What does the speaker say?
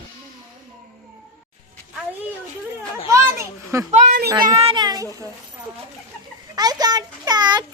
അത് യൂട്യൂബിൽ പോന്നി, ഞാനാണ് അത്. കട്ടാ.